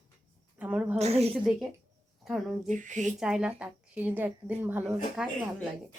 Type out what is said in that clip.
আমারও ভালো লেগেছে দেখে, কারণ যে খেতে চায় না তা সে যদি একদিন ভালোভাবে খায় ভালো লাগে।